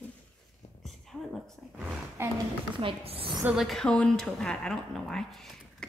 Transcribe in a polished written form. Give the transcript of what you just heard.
This is how it looks like. And then this is my silicone toe pad. I don't know why.